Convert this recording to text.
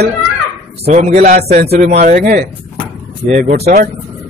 शुभम गिल आज सेंचुरी मारेंगे। ये गुड शॉट।